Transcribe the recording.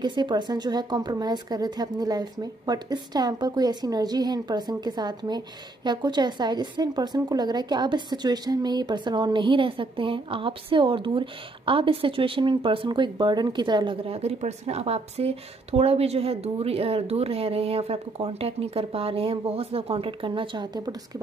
से पर्सन जो है कॉम्प्रोमाइज़ कर रहे थे अपनी लाइफ में, बट इस टाइम पर कोई ऐसी एनर्जी है इन पर्सन के साथ में या कुछ ऐसा है जिससे इन पर्सन को लग रहा है कि अब इस सिचुएशन में ये पर्सन और नहीं रह सकते हैं आपसे और दूर। आप इस सिचुएशन में इन पर्सन को एक बर्डन की तरह लग रहा है। अगर ये पर्सन अब आपसे थोड़ा भी जो है दूर दूर रह रहे हैं या फिर आपको कांटेक्ट नहीं कर पा रहे हैं, बहुत ज़्यादा कांटेक्ट करना चाहते हैं बट उसके